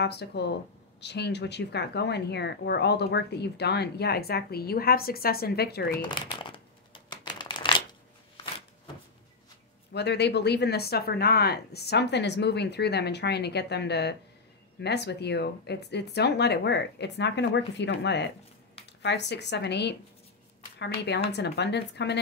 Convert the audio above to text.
Obstacle change what you've got going here or all the work that you've done. Yeah, exactly. You have success and victory. Whether they believe in this stuff or not, something is moving through them and trying to get them to mess with you. It's don't let it work. It's not going to work if you don't let it. 5, 6, 7, 8. Harmony, balance, and abundance coming